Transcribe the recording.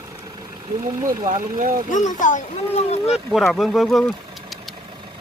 ดูมุมมืดหวานลงแล้ว นี่มันเสามันลง บัวดาเบิ่งเบิ่งเบิ่ง